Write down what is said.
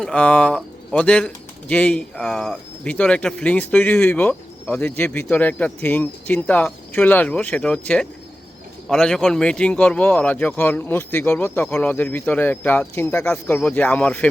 ওদের যেই ভিতরে একটা ফিলিংস তৈরি হইব, ওদের যে ভিতরে একটা চিন্তা চলে আসবো, সেটা হচ্ছে ওরা যখন মিটিং করব, ওরা যখন মস্তি করব, তখন ওদের ভিতরে একটা চিন্তা কাজ করব যে আমার।